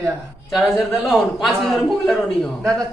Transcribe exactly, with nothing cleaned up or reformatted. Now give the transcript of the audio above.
चार हजार देलो हन, पाँच हजार मंगले रहनी हो। ना।